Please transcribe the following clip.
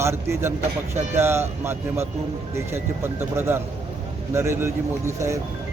भारतीय जनता पक्षाच्या माध्यमातून देशाचे पंतप्रधान नरेंद्रजी मोदी साहेब.